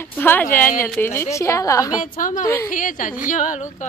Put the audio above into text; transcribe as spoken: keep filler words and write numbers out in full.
Ba giờ nhà chị chứ chia là. Mẹ cháu mà thiệt chả gì lúc.